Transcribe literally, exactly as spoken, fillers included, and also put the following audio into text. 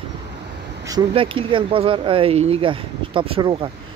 Шунда килгән базар, әй, нигә тапшыруга.